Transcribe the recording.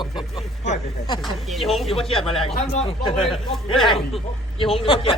อีหงสิว่าเครียดมาแรง อีหงสิว่าเครียด